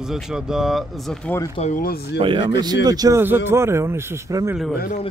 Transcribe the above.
Preduzeća da zatvori taj ulaz, jer Pa ja mislim da će da zatvore, oni su spremili valjda. Ne, oni